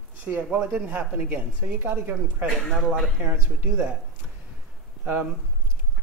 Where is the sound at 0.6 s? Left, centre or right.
Right.